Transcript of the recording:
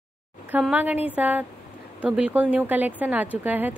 खम्मा गणिसा। तो बिल्कुल न्यू कलेक्शन आ चुका है। तो।